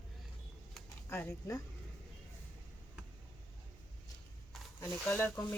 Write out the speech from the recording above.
આ રીતના. અને કલર.